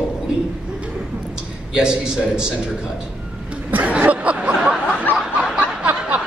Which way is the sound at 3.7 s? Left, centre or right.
Right.